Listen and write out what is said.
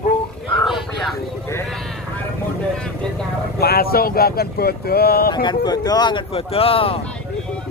Rupiah. Masuk gak akan bodoh. Akan bodoh, akan bodoh.